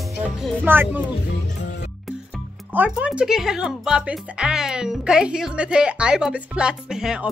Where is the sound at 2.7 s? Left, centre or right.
Centre.